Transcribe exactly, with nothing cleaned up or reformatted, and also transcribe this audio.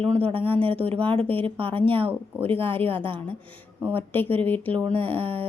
തുടങ്ങാൻ നേരത്ത് ഒരുപാട് പേര് പറഞ്ഞ ഒരു കാര്യം അതാണ്, ഒറ്റയ്ക്കൊരു വീട്ടിലൂണ്.